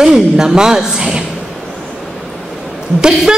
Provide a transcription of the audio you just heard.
नमाज है। डिफरेंस।